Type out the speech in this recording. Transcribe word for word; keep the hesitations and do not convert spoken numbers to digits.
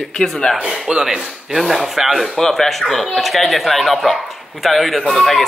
Képzeld el, oda néz, jönnek a felhők, holnapra esik volna, de csak egyetlen egy napra. Utána jó időt mondott egész.